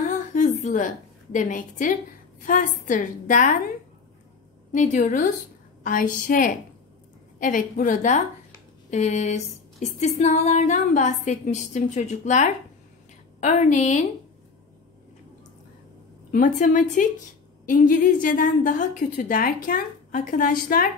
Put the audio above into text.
Hızlı demektir. Faster than ne diyoruz? Ayşe. Evet, burada istisnalardan bahsetmiştim çocuklar. Örneğin matematik İngilizceden daha kötü derken arkadaşlar.